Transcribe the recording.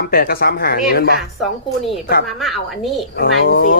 38 กับ 35 นี่แม่นบ่ ค่ะ สองคู่นี่เพิ่นว่ามาเอาอันนี้ เพิ่นว่าจังซี่